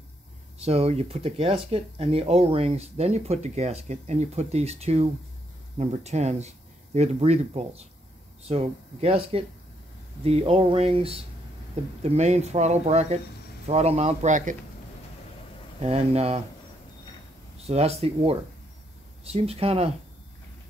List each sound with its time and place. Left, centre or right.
0.6 s speech: right
15.8 s speech: right
17.6 s speech: right